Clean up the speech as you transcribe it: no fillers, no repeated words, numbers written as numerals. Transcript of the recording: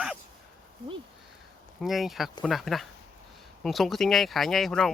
อุ้ย ใหญ่คักพุ่นน่ะพุ่นน่ะ มึงทรงคือสิใหญ่ขาใหญ่พี่น้อง